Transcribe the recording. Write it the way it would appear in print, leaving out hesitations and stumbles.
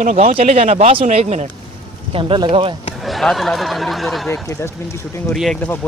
सुनो, गाँव चले जाना। बात सुनो एक मिनट, कैमरा लगा हुआ है, हाथ हिला दो कैमरे की तरफ देख के। डस्टबिन की शूटिंग हो रही है, एक दफ़ा।